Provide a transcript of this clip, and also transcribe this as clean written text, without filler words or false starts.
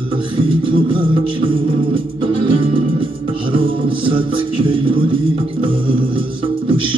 تلخی تو اکنون، هراست کی بدی از.